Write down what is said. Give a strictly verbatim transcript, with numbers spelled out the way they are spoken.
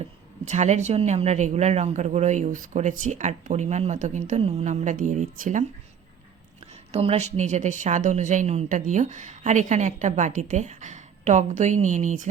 ঝালের জন্য আমরা রেগুলার লঙ্কার গুঁড়ো ইউজ করেছি, আর পরিমাণ মতো কিন্তু নুন আমরা দিয়ে দিচ্ছিলাম। তোমরা নিজেদের স্বাদ অনুযায়ী নুনটা দিও। আর এখানে একটা বাটিতে টক দই নিয়ে নিয়েছিলাম।